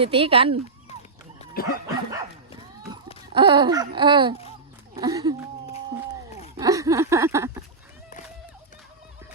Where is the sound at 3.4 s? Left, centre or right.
Centre.